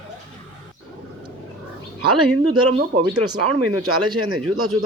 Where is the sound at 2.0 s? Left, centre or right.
Right.